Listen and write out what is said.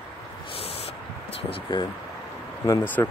This feels good. And then the circle.